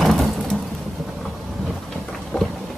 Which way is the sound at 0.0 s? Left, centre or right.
Centre.